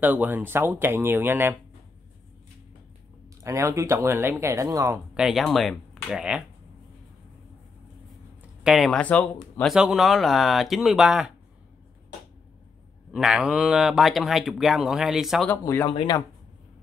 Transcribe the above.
Tư ngoại hình xấu chày nhiều nha anh em. Anh em chú trọng ngoại hình lấy mấy cây này đánh ngon. Cây này giá mềm, rẻ. Cây này mã số của nó là 93. Nặng 320g, ngọn 2 ly 6, gốc 15,5.